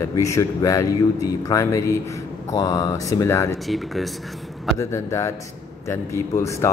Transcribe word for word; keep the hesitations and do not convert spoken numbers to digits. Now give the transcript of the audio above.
That we should value the primary uh, similarity, because other than that, then people start.